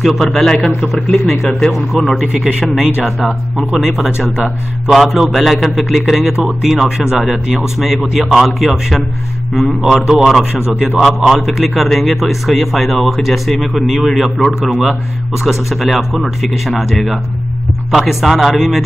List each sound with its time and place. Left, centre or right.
0.0 s a man's voice: centre
2.3 s a man's voice: centre